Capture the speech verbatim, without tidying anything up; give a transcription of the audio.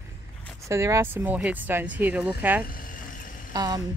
So there are some more headstones here to look at. Um,